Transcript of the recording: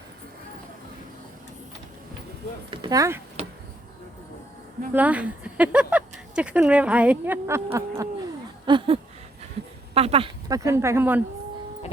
นะ เหรอ จะขึ้นไม่ไหว ไปไปไปขึ้นไปข้างบน